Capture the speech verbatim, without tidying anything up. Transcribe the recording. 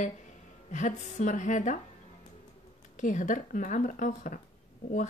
هاد السمر هذا كيهضر مع مرأة أخرى.